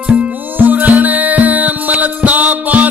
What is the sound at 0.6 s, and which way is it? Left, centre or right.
Music, right.